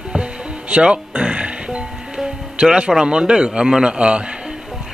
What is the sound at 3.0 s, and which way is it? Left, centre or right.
Speech, right.